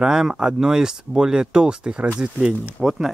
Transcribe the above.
Одно из более толстых разветвлений. Вот на